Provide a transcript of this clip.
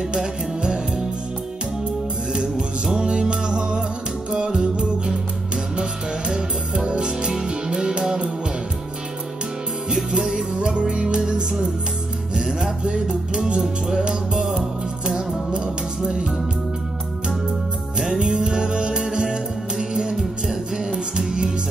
Back and last. But it was only my heart that got it broken. You must have had the first key made out of wax. You played robbery with insolence, and I played the blues in 12 bars down on Lover's Lane. And you never did have the intelligence to use.